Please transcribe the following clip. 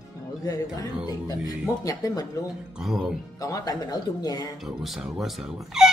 Trời ghê quá, thiệt tình. Mốt nhập tới mình luôn. Có không? Còn tại mình ở chung nhà. Trời ơi, sợ quá, sợ quá.